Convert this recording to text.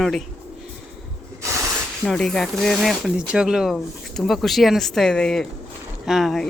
ನೋಡಿ ನೋಡಿ, ಈಗ ಹಾಕಿದ್ರೆ ನಿಜವಾಗ್ಲೂ ತುಂಬ ಖುಷಿ ಅನ್ನಿಸ್ತಾ ಇದೆ.